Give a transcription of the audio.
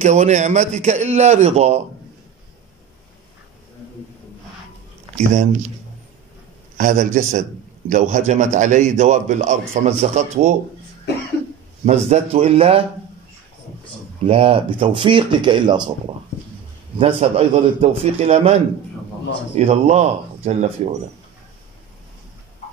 ونعمتك إلا رضا. إذن هذا الجسد لو هجمت عليه دواب الأرض فمزقته ما ازددت إلا لا بتوفيقك إلا صبرا. نسب أيضا التوفيق إلى من؟ إلى الله جل في علاه.